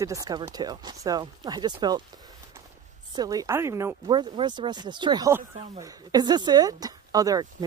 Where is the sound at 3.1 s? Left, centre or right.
Centre.